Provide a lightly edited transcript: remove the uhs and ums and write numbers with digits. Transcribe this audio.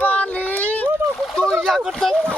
পানি তুই ইয়া করতে।